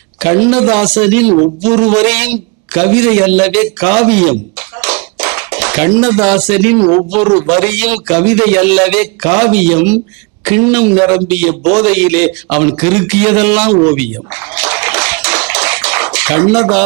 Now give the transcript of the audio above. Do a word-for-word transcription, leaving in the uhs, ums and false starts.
கண்ணதாசனின் ஒவ்வொருவரையும் கவிதை அல்லவே காவியம். கண்ணதாசனின் ஒவ்வொரு வரியும் கவிதை அல்லவே காவியம். கிண்ணம் நிரம்பிய போதையிலே அவன் கிறுக்கியதெல்லாம் ஓவியம். கண்ணதா.